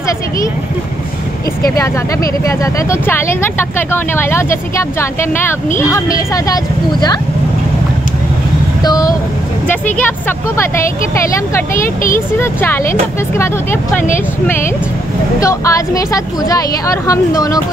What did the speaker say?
जैसे कि इसके भी आ जाता है, मेरे भी आ जाता है। तो चैलेंज ना टक्कर का होने वाला है। और जैसे कि आप जानते हैं मैं अपनी और मेरे साथ आज पूजा। तो जैसे कि आप सबको पता है कि पहले हम करते हैं ये टेस्ट is challenge और फिर उसके बाद होती है पनिशमेंट। तो आज मेरे साथ पूजा आई है और हम दोनों को।